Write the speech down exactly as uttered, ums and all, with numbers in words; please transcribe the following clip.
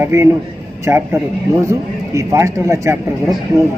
Praveen chapter close, ఈ పాస్టర్ల chapter కూడా close.